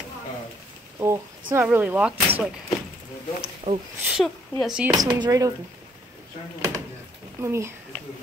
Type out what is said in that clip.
Oh, it's not really locked. It's like, oh, yeah, see, it swings right open. Let me.